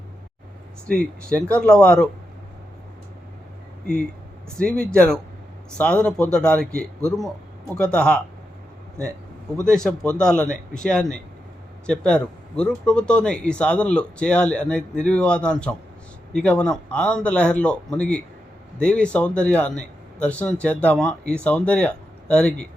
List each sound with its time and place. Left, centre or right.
0.9 s speech: centre
4.6 s speech: centre
7.8 s speech: centre
9.6 s speech: centre